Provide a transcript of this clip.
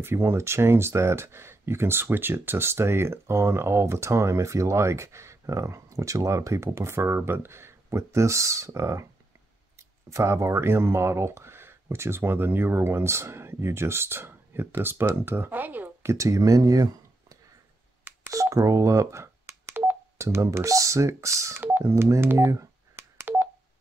If you want to change that, you can switch it to stay on all the time if you like, which a lot of people prefer. But with this 5RM model, which is one of the newer ones, you just hit this button to get to your menu, scroll up to number 6 in the menu.